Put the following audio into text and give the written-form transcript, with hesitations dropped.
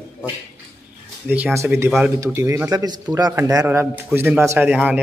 और देखिए यहाँ से भी दीवार भी टूटी हुई, मतलब इस पूरा खंडहर हो रहा है। कुछ दिन बाद शायद यहाँ आने।